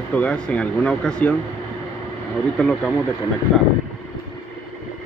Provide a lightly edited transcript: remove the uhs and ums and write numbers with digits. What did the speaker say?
Gas en alguna ocasión. Ahorita lo acabamos de conectar.